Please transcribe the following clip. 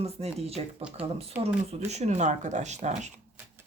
Ne diyecek bakalım. Sorunuzu düşünün arkadaşlar.